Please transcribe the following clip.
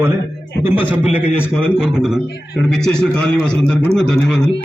కుటుంబ సభ్యులు లెక్క చేసుకోవాలని కోరుకుంటున్నాను. ఇక్కడ విచ్చేసిన కాలనీ వాసులందరికీ కూడా ధన్యవాదాలు.